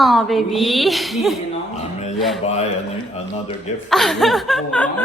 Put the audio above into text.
Baby. Amelia buy another gift for you.